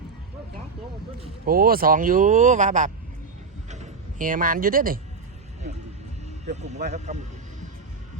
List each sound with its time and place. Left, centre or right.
1.2 s speech: right
3.7 s a sound: right
6.5 s speech: centre